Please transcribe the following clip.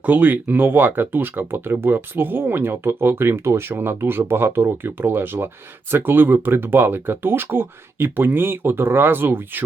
Коли нова катушка потребує обслуговування, окрім того, що вона дуже багато років пролежала, це коли ви придбали катушку і по ній одразу відчуваєте.